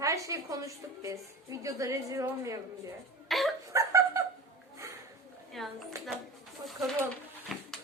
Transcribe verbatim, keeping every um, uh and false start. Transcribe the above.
Her şeyi konuştuk biz. Videoda rezil olmayalım diye. Yazdım. Makaron.